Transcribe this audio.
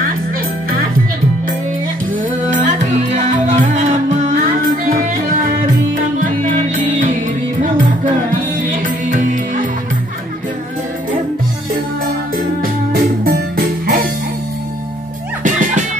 Asik, asik. Sekian lama ku cari dirimu kasih.